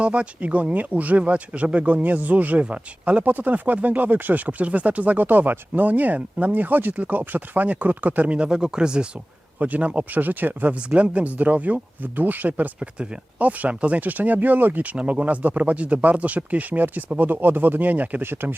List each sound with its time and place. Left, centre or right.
0.0 s speech: right
8.4 s speech: centre
9.6 s speech: right
10.8 s speech: right
18.2 s speech: right